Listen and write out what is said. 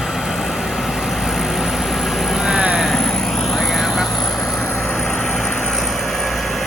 แม่สวยงามครับ